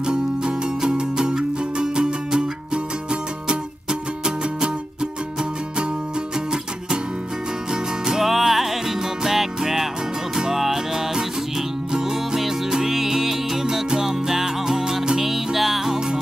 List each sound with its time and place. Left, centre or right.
0.0 s music: right
8.2 s music: centre